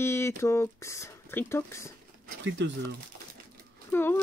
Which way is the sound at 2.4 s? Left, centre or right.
Right.